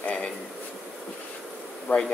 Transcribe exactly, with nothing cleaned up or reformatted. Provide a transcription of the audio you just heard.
And right now.